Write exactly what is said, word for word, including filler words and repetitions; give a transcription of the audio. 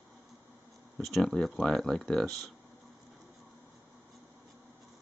Just gently apply it like this.